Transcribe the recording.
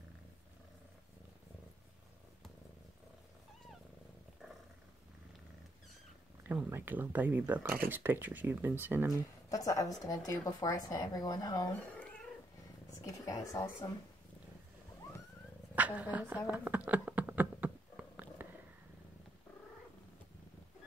I'm gonna make a little baby book, all these pictures you've been sending me. That's what I was gonna do before I sent everyone home. Just give you guys all some photos of her.